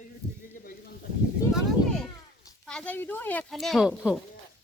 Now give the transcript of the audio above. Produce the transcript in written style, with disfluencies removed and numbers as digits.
हो हो.